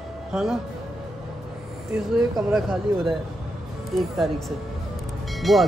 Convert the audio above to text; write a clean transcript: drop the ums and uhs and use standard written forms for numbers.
हाँ ना, इसलिए कमरा खाली हो रहा है 1 तारीख से। वो आ।